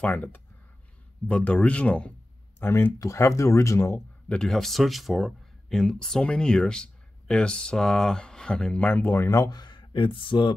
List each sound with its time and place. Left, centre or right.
0.0 s speech: left
2.6 s speech: left
3.0 s speech: left
4.4 s speech: centre
5.8 s speech: centre
8.7 s speech: left
9.1 s speech: left